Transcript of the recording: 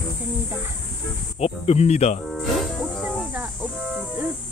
없습니다. 없습니다. 없습니다. 없.